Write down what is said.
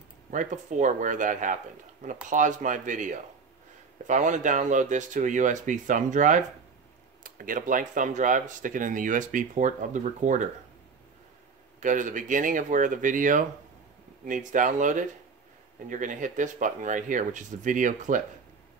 Right before where that happened. I'm going to pause my video. If I want to download this to a USB thumb drive, I get a blank thumb drive, stick it in the USB port of the recorder. Go to the beginning of where the video needs downloaded, and you're going to hit this button right here, which is the video clip.